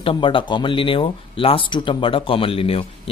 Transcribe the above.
टर्मबाट common लिने हो, last two टर्मबाट common लिने हो।